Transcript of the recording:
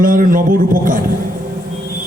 নবরূপকার।